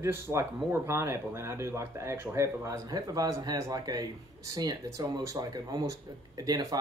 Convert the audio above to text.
Just like more pineapple than I do like the actual Hefeweizen. Hefeweizen has like a scent that's almost like almost identifiable.